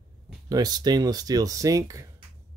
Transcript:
Nice stainless steel sink.